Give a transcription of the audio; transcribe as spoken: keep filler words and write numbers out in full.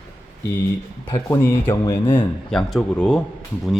이 발코니 경우에는 양쪽으로 문이.